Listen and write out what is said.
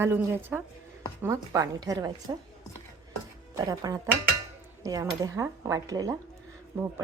घालून घ्यायचा, मग पाणी ठरवायचं. तर आपण आता यामध्ये हा वाटलेला भोपळा.